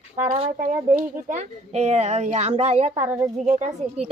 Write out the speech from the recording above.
তারা ভাই তাইয়া দেখি কিতা আমরা আইয়া তারা জিগাইতাছি।